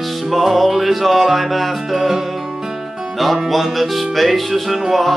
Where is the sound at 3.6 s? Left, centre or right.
Centre.